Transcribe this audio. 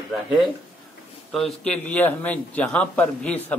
रहे। तो इसके लिए हमें जहां पर भी।